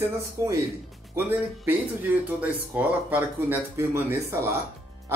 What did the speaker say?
Cenas com ele. Quando ele peita o diretor da escola para que o neto permaneça lá.